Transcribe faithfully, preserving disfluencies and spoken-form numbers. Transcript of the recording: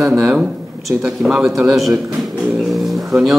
Czyli taki mały talerzyk chroniony.